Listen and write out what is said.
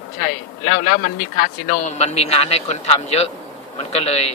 ใช่แล้วมันมีคาสิโนมันมีงานให้คนทำเยอะมันก็เลย